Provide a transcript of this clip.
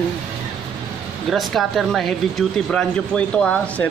Grass cutter na heavy duty, brand new po ito ha.